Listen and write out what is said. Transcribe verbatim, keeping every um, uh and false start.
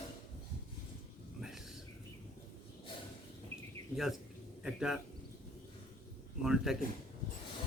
ব্যাস, জাস্ট একটা মনটাকে।